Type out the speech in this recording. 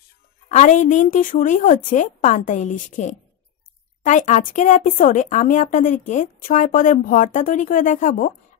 আর এই দিনটি শুরুই হচ্ছে পান্তা ইলিশ খেয়ে। তাই আজকের এপিসোডে আমি আপনাদেরকে 6 পদের ভর্তা তৈরি করে দেখাবো।